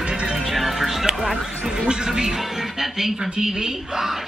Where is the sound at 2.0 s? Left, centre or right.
Centre.